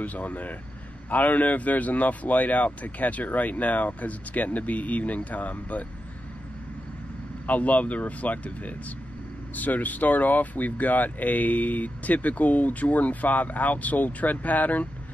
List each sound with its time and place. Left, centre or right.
0.0 s speech: left
7.4 s speech: left